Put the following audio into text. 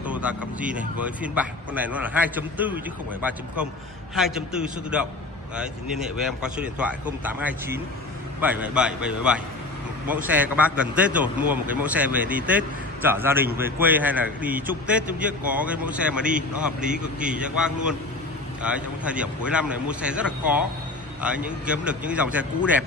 Toyota Camry này với phiên bản con này nó là 2.4 chứ không phải 3.0, 2.4 số tự động. Đấy, thì liên hệ với em qua số điện thoại 0829 777 777. Một mẫu xe các bác gần Tết rồi, mua một cái mẫu xe về đi Tết, chở gia đình về quê hay là đi chúc Tết trong chiếc có cái mẫu xe mà đi nó hợp lý cực kỳ cho các bác luôn. Đấy, trong thời điểm cuối năm này mua xe rất là khó. Đấy, những kiếm được những dòng xe cũ đẹp.